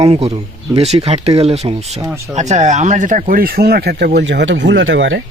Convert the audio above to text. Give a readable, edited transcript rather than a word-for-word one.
কম করুন, বেশি খাটতে গেলে সমস্যা। আচ্ছা, আমরা যেটা করি শুকনোর ক্ষেত্রে বলছি, হয়তো ভুল হতে পারে।